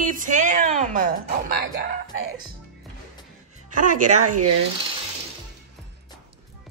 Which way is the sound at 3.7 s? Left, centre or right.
Right.